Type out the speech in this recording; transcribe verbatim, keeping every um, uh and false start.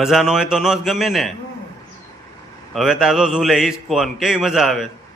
મજા ન હોય તો ન જ ગમે ને. હવે તો આ જો ઝૂલે હિસકોન, કેવી મજા આવે.